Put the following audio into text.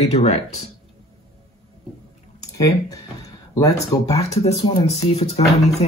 Direct. Okay, let's go back to this one and see if it's got anything.